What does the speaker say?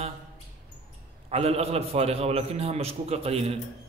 على الأغلب فارغة، ولكنها مشكوكة قليلا.